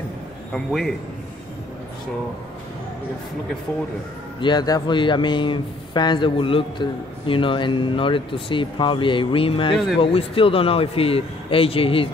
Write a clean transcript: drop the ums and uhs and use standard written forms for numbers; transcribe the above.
And where. So looking forward to it. Yeah, definitely. I mean, fans that will look to, you know, in order to see probably a rematch, but we still don't know if AJ, he's